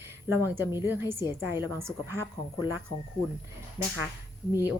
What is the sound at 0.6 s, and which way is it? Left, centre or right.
A woman's voice, centre.